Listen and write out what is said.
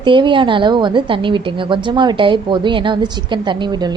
தேவையான அளவு வந்து தண்ணி விட்டுங்க. கொஞ்சமாக விட்டாவே போதும். ஏன்னா வந்து சிக்கன் தண்ணி விடும்.